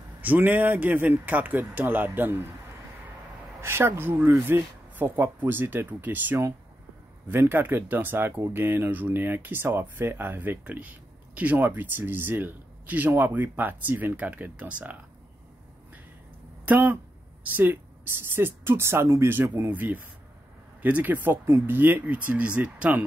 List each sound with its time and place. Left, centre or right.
0.2 s speech: right
3.6 s speech: right; by 15.0 s centre
16.6 s speech: right